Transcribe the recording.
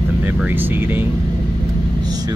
The memory seating,